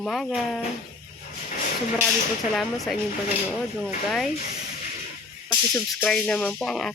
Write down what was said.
Umaga. So marami po salamat sa inyong panonood, mga guys. Paki-subscribe naman po ang